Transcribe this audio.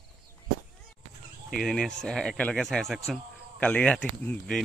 এইকেইজনী একেলগে চাই চাওকচোন, কালি ৰাতি।